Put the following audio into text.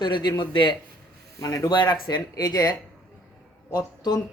তৈরির মধ্যে মানে ডুবাই রাখছেন। এই যে অত্যন্ত।